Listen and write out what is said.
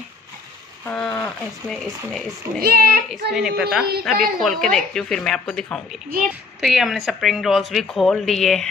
हाँ, इसमें नहीं पता, अभी खोल के देखती हूँ फिर मैं आपको दिखाऊंगी। तो ये हमने स्प्रिंग रोल्स भी खोल लिए।